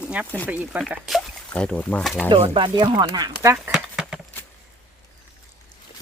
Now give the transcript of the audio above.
ยับขึ้นไปอีกก่อนจ้ะ สายโดดมาหลาย โดดบาดเดียวหอหนามกัก